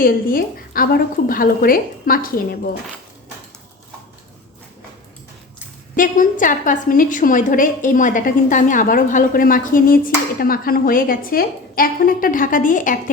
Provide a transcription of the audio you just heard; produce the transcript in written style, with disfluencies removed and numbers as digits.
তেল দিয়ে আবারও খুব ভালো করে মাখিয়ে নেব। দেখুন 4-5 মিনিট সময় ধরে এই ময়দাটা কিন্তু আমি আবারও ভালো করে মাখিয়ে নিয়েছি। এটা মাখানো হয়ে গেছে। এখন একটা ঢাকা দিয়ে 1 থেকে